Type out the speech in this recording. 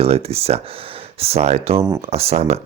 Ділитися сайтом, а саме.